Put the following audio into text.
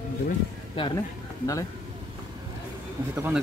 Claro, ¿no? Dale. Necesito poner.